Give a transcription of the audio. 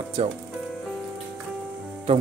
Chậu. Trồng.